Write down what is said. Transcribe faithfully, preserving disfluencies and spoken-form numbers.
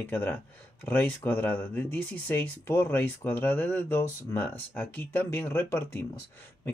Me quedará raíz cuadrada de dieciséis por raíz cuadrada de dos más. Aquí también repartimos. Me